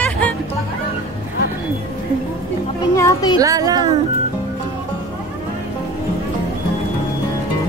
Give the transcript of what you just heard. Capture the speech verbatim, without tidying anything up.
Apa niya ito? Lala.